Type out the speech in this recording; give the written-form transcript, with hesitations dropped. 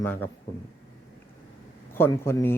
มากับคุณ คนคนนี้